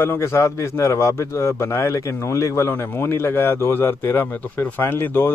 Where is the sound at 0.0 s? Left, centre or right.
Left.